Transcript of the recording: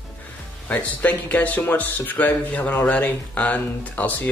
Right, so thank you guys so much. Subscribe if you haven't already, and I'll see you.